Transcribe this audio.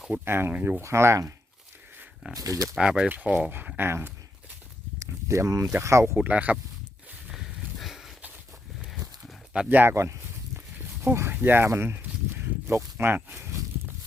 ขุดอ่างอยู่ข้างล่าง เดี๋ยวจะปาไปพออ่าง เตรียมจะเข้าขุดแล้วครับ ตัดหญ้าก่อน โอ้หญ้ามันรกมาก